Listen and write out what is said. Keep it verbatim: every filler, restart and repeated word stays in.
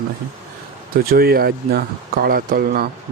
નહીં. તો જોઈએ આજના કાળા તલના.